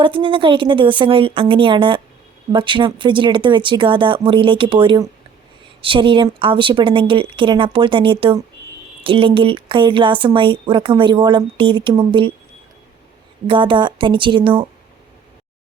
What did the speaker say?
പുറത്തുനിന്ന് കഴിക്കുന്ന ദിവസങ്ങളിൽ അങ്ങനെയാണ്. ഭക്ഷണം ഫ്രിഡ്ജിലെടുത്ത് വെച്ച് ഗാഥ മുറിയിലേക്ക് പോരും. ശരീരം ആവശ്യപ്പെടുന്നെങ്കിൽ കിരൺ അപ്പോൾ തന്നെ എത്തും. ഇല്ലെങ്കിൽ കയ്യിൽ ഗ്ലാസുമായി ഉറക്കം വരുവോളം ടിവിക്ക് മുമ്പിൽ. ഗാഥ തനിച്ചിരുന്നു.